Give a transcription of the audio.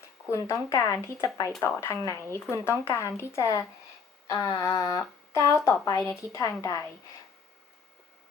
คุณต้องการที่จะไปต่อทางไหน คุณต้องการที่จะ ก้าวต่อไปในทิศทางใด